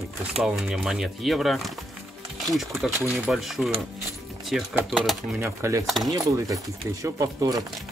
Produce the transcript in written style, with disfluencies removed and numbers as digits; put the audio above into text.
Прислал он мне монет евро, кучку такую небольшую, тех, которых у меня в коллекции не было, и каких-то еще повторок.